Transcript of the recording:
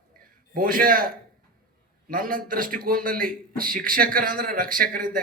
ಬಹುಶಃ ನನ್ನ ದೃಷ್ಟಿಕೋನದಲ್ಲಿ ಶಿಕ್ಷಕರಂದ್ರೆ ರಕ್ಷಕರಿದ್ದ.